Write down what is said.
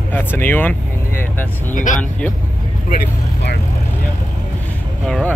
That's a new one. And yeah, that's a new one. Yep. Ready for fire. Yep. All right.